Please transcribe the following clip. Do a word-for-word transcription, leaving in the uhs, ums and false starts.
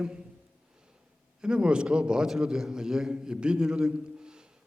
І не обов'язково багаті люди, а є і бідні люди.